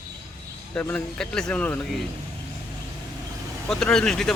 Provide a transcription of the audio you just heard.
তার মানে কেটলে নাকি? কতটা জিনিস নিতে?